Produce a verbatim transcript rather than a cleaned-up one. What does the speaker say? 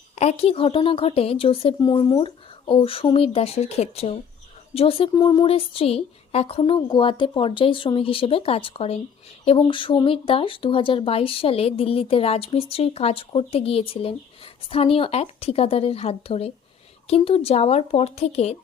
একই ঘটনা ঘটে জোসেফ মুর্মুর ও সমীর দাসের ক্ষেত্রেও। জোসেফ মুর্মুরের স্ত্রী এখনও গোয়াতে পর্যায়ী শ্রমিক হিসেবে কাজ করেন এবং সমীর দাস দু হাজার বাইশ সালে দিল্লিতে রাজমিস্ত্রির কাজ করতে গিয়েছিলেন স্থানীয় এক ঠিকাদারের হাত ধরে, কিন্তু যাওয়ার পর থেকে।